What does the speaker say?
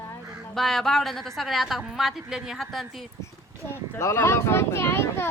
बाया बावड्यानं तर सगळ्या आता मातीतल्या हातान ती. लाव लाव लाव, काय होत नाही.